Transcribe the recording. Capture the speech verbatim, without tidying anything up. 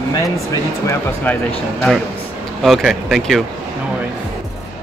Men's ready-to-wear personalization. Now yours. Okay, thank you. No worries.